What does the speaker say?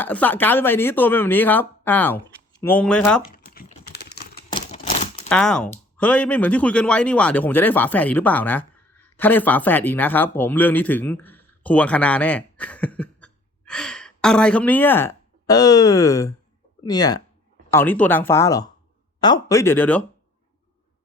สการ์ดเป็นใบนี้ตัวเป็นแบบนี้ครับ อ้าว งงเลยครับ อ้าว เฮ้ย ไม่เหมือนที่คุยกันไว้นี่หว่า เดี๋ยวผมจะได้ฝาแฝดอีกหรือเปล่านะ ถ้าได้ฝาแฝดอีกนะครับผมเรื่องนี้ถึงครูอังคณาแน่ อะไรครับเนี่ย เออ เนี่ย เอานี่ตัวนางฟ้าเหรอ เอ้า เฮ้ย เดี๋ยวเดี๋ยวเดี๋ยว